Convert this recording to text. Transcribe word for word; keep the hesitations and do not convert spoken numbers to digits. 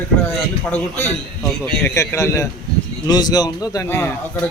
ఇక్కడ అన్ని పడగొట్టి. ఓకే, ఎక్కడెక్కడ లూజ్గా ఉందో దాన్ని. అక్కడ.